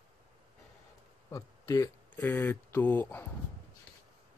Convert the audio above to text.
あって、